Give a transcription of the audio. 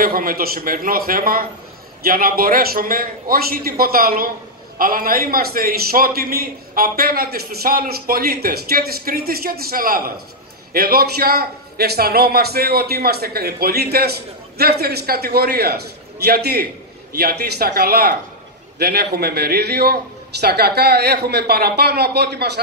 Έχουμε το σημερινό θέμα για να μπορέσουμε, όχι τίποτα άλλο, αλλά να είμαστε ισότιμοι απέναντι στους άλλους πολίτες και της Κρήτης και της Ελλάδας. Εδώ πια αισθανόμαστε ότι είμαστε πολίτες δεύτερης κατηγορίας. Γιατί; Γιατί στα καλά δεν έχουμε μερίδιο, στα κακά έχουμε παραπάνω από ό,τι μας